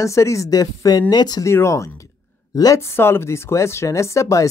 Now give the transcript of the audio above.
Answer is definitely wrong. Let's solve this question step by